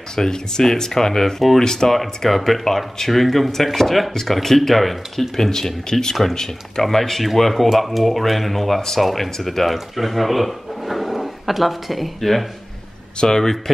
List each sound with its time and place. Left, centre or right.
0.1 s speech: centre
2.0 s speech: centre
13.2 s speech: centre